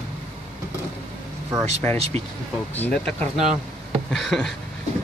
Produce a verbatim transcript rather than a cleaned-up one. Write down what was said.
For our Spanish-speaking folks. Neta, carnal.